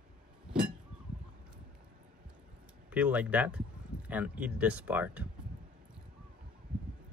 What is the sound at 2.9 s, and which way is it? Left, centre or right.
Speech, centre.